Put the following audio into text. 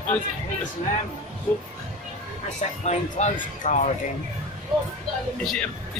Police and ambulance. That's that plain clothes car again. Is it?